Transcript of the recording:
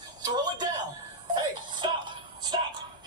Throw it down. Hey, stop. Stop.